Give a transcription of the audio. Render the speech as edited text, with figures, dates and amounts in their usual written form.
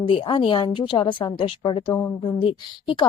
అని అంజు చాలా సంతోషపడుతూ ఉంటుంది. ఇక.